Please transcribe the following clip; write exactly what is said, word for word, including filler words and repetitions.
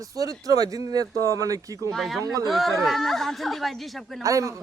চরিত্র ভাই দিন দিন তো মানে কি কম ভাই, জঙ্গলের ভিতরে। ভাই, আমরা জানছেন দি ভাই, ডিস্টার্ব করেন না। আরে।